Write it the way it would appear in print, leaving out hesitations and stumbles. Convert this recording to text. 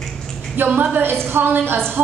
Your mother is calling us home.